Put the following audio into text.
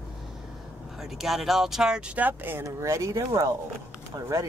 Already got it all charged up and ready to roll. Or ready.